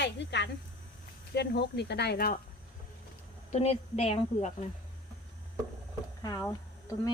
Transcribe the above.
คือกัน เดือน 6นี่ก็ได้แล้ว ตัวนี้แดงเผือกนะ ขาวตัวแม่